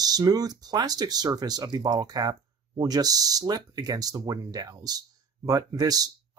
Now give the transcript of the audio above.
Smooth plastic surface of the bottle cap will just slip against the wooden dowels, but this